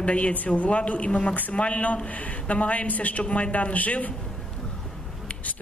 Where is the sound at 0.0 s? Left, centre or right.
Left.